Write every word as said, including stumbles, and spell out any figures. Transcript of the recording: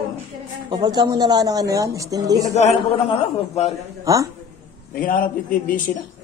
Papalitan mo na lang ng ano yan, stainless. Naghahanap ako ng ano, pare. Ha? Naghahanap yung P V C na.